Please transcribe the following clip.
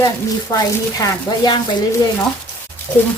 อนๆมีไฟมีถ่านก็ย่างไปเรื่อยๆเนาะคุม